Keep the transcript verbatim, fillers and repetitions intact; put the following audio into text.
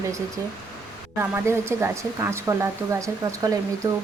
এসেছে। আমাদের হচ্ছে গাছের কাঁচকলা, তো গাছের কাঁচকলা এমনিতেও।